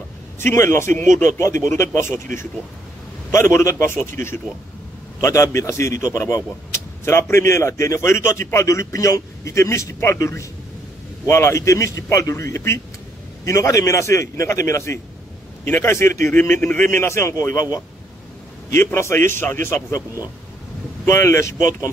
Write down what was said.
Si moi, j'ai lancé mot d'ordre, toi, Debordo, toi, tu vas sortir de chez toi. Toi, Debordo, toi, tu vas sortir de chez toi. Toi, tu as menacé Héritier par rapport à quoi? C'est la première et la dernière fois. Héritier, tu parles de lui, pignon, il te mise, tu parles de lui. Voilà, il te mise, tu parles de lui. Et puis, il n'a qu'à te menacer, il n'a qu'à te menacer. Il n'a qu'à essayer de te remenacer encore, il va voir. Il prend ça, il charge ça pour faire pour moi. Toi, un lèche-botte comme